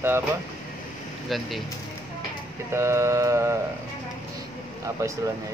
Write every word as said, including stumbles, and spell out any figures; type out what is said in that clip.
Kita apa? Ganti. Kita apa istilahnya?